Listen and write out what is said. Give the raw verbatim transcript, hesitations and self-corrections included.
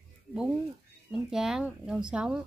Bún, bánh tráng, rau sống.